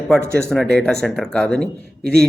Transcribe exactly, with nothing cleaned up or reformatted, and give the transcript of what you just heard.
ఏర్పాటు చేస్తున్న data centre కాదని, ఇది.